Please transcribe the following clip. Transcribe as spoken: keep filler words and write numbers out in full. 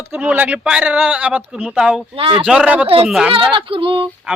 করবো লাগলে পায়রার আবাদ করবো, তাও এই জ্বরের আবাদ করবো না আমরা। আবাদ করমু।